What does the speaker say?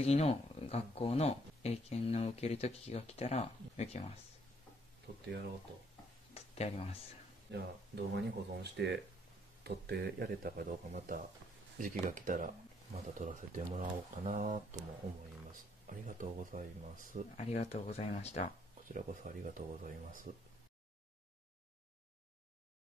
次の学校の英検の受ける時が来たら受けます。取ってやろうと。取ってやります。じゃあ動画に保存して撮ってやれたかどうか、また時期が来たらまた撮らせてもらおうかなとも思います。ありがとうございます。ありがとうございました。こちらこそありがとうございます。